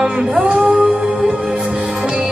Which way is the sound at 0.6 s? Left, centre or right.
Centre.